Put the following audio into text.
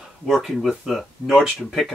Working with the Nordstrom pick.